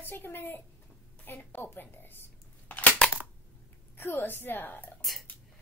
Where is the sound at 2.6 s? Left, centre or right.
Left.